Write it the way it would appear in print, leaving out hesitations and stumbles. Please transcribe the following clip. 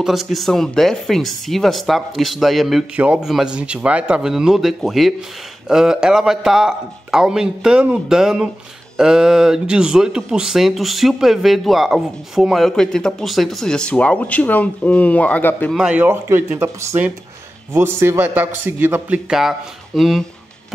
Outras que são defensivas, tá? Isso daí é meio que óbvio, mas a gente vai estar vendo no decorrer. Ela vai estar aumentando o dano em 18% se o PV do alvo for maior que 80%, ou seja, se o alvo tiver um HP maior que 80%, você vai estar conseguindo aplicar um